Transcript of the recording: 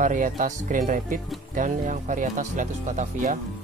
Varietas Green Rabbit dan yang varietas Lettuce Batavia.